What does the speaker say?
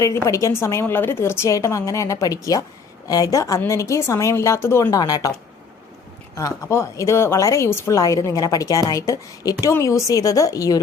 എഴുതി പഠിക്കാൻ സമയമുള്ളവർ തീർച്ചയായിട്ടും അങ്ങനെ തന്നെ പഠിക്കുക. ഇത് അന്ന് എനിക്ക് സമയമില്ലാത്തത് കൊണ്ടാണ് കേട്ടോ. അപ്പോൾ ഇത് വളരെ യൂസ്ഫുൾ ആയിരുന്നു ഇങ്ങനെ പഠിക്കാനായിട്ട്. ഏറ്റവും യൂസ് ചെയ്തത് ഈ ഒരു.